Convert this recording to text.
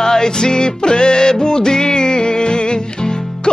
Зайци пребуди.